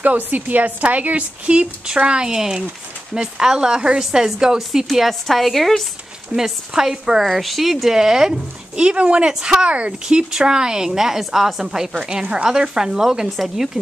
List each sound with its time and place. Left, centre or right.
0.0 s a woman's voice: right; by 4.9 s centre
5.2 s a woman's voice: centre
6.3 s speech: centre
7.2 s a woman's voice: centre
7.9 s speech: centre
8.7 s speech: right
10.0 s speech: centre
12.0 s speech: right